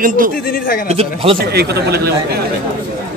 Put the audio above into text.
কিন্তু বিদ্যুৎ ভালো। এই কথা বলে গেলে।